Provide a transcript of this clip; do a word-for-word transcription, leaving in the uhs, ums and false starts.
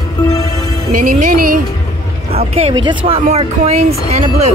Mini, mini. Okay, we just want more coins and a blue.